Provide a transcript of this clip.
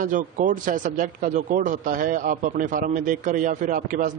जो कोड्स है, सब्जेक्ट का जो कोड होता है, आप अपने फार्म में देखकर या फिर आपके पास।